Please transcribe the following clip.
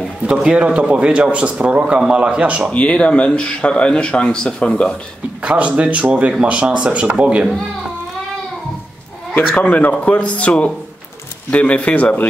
Dopiero to powiedział przez proroka Malachiasza. Jeder Mensch hat eine Chance von Gott. I każdy człowiek ma szansę przed Bogiem. Jetzt kommen wir noch kurz zu dem Epheserbrief.